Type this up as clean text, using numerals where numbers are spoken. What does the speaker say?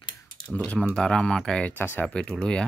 Untuk sementara pakai cas HP dulu ya.